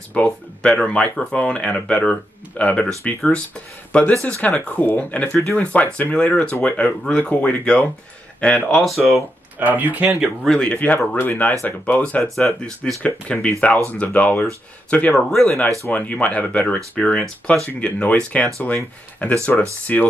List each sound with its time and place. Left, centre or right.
0.1 s speech: centre
8.8 s speech: centre
9.6 s speech: right
10.0 s speech: centre
10.5 s speech: centre
12.2 s speech: centre; by 15.1 s left
15.1 s speech: centre
15.9 s speech: centre
17.0 s speech: centre
17.7 s speech: centre